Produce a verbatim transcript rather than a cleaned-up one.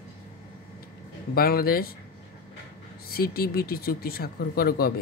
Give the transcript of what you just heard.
Bangladesh CTBT চুক্তি স্বাক্ষর করে কবে?